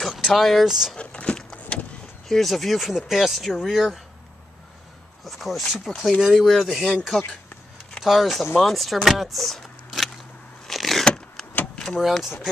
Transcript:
Hankook tires. Here's a view from the passenger rear. Of course, super clean anywhere. The Hankook tires, the monster mats. Come around to the